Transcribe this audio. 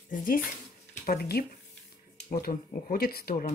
Здесь подгиб, вот он, уходит в сторону.